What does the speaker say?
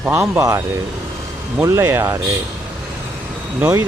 பாம்பாறு, முல்லையாறு, நொய்.